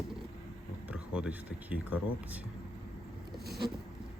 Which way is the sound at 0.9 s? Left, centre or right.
Centre.